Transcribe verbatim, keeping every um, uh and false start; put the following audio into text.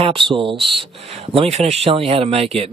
Capsules. Let me finish telling you how to make it.